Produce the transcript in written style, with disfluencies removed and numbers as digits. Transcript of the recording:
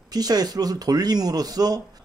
PCI 슬롯을 돌림으로써.